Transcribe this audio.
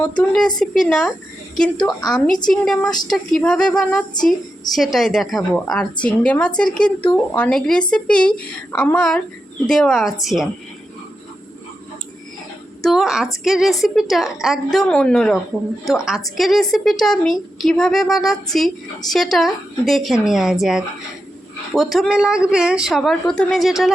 নতুন রেসিপি না, কিন্তু আমি চিংড়ি মাছটা কিভাবে বানাচ্ছি সেটাই দেখাবো। আর চিংড়ি মাছের কিন্তু অনেক রেসিপি আমার দেওয়া আছে। তো আজকের রেসিপিটা একদম অন্যরকম। তো আজকের রেসিপিটা আমি কিভাবে বানাচ্ছি সেটা দেখে নেওয়া যাক। প্রথমে লাগবে, সবার প্রথমে যেটা।